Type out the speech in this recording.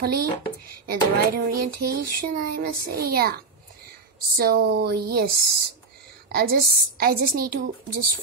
In the right orientation, I must say, yeah. So yes, I just need to just